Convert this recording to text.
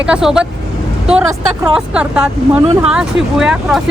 एका सोबत तो रस्ता क्रॉस करतात, म्हणून हा शिबुया क्रॉसिंग.